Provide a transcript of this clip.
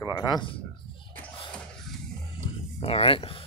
Lot, huh? All right.